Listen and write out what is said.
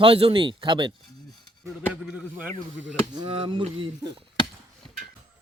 ছয়জনই খাবেন। মুরগি।